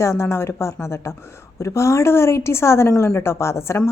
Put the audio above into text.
എന്നാണ് അവർ പറഞ്ഞത് കേട്ടോ. ഒരുപാട് വെറൈറ്റി സാധനങ്ങളുണ്ട് കേട്ടോ. പാദസരം.